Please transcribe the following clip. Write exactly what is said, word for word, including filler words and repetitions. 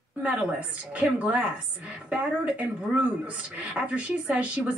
Medalist Kim Glass, battered and bruised after she says she was.